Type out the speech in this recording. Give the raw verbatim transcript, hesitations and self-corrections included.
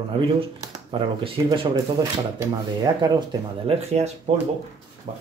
Coronavirus. Para lo que sirve sobre todo es para tema de ácaros, tema de alergias, polvo.